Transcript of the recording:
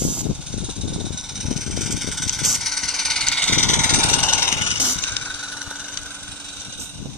(no speech)